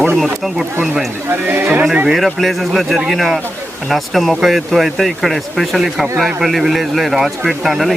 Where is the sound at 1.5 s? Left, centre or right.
Right.